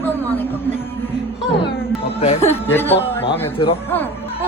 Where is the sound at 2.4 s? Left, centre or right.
Centre.